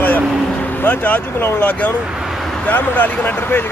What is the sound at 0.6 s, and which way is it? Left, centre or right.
Speech, left.